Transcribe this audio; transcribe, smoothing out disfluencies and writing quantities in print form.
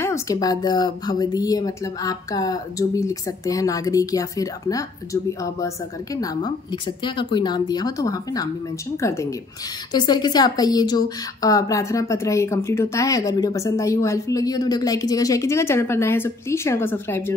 उसके बाद भवदीय मतलब आपका जो भी लिख सकते हैं, नागरिक या फिर अपना जो भी अ ब स करके नाम हम लिख सकते हैं। अगर कोई नाम दिया हो तो वहाँ पे नाम भी मेंशन कर देंगे। तो इस तरीके से आपका ये जो प्रार्थना पत्र है ये कंप्लीट होता है। अगर वीडियो पसंद आई हो, हेल्पफुल लगी हो तो वीडियो को लाइक कीजिएगा, शेयर कीजिएगा। चैनल पर नए हैं तो प्लीज़ चैनल को सब्सक्राइब जरूर।